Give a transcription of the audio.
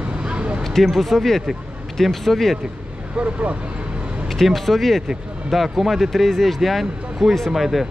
Pe timpul sovietic. Pe timpul sovietic. Fără plată. Pe timp sovietic. Dar acum de 30 de ani, cui se mai dă?